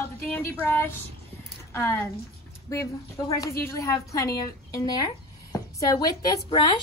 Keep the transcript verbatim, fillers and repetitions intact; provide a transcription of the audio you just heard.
The dandy brush. Um, we've, the horses usually have plenty of in there. So with this brush,